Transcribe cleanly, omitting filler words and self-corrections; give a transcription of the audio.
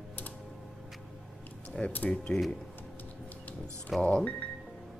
Apt install.